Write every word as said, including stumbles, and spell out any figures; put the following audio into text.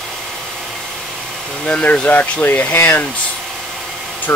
And then there's actually a hand.